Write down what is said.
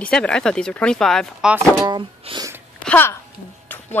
I thought these were 25. Awesome. Ha!